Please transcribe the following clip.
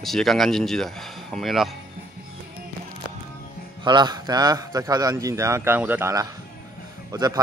洗得干干净净的，我们看到。好了，等下再擦干净，等下干我再打啦，我再拍。